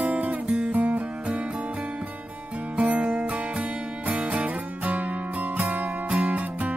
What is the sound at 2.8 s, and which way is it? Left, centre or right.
Music, right.